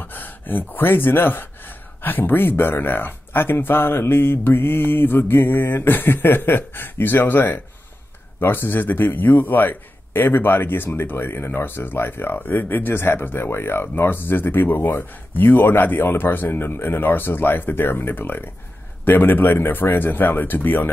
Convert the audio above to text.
And crazy enough, I can breathe better now. I can finally breathe again. You see what I'm saying? Narcissistic people, you like, everybody gets manipulated in a narcissist's life, y'all. It just happens that way, y'all. Narcissistic people are going, you are not the only person in a narcissist's life that they're manipulating. They're manipulating their friends and family to be on their